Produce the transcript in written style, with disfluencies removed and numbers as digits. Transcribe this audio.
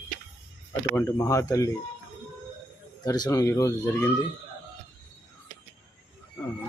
అటువంటి మహాతల్లి దర్శనం ఈరోజు జరిగింది.